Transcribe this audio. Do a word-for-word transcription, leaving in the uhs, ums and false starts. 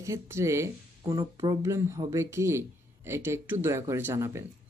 এক্ষেত্রে কোনো প্রবলেম হবে কি, এটা একটু দয়া করে জানাবেন।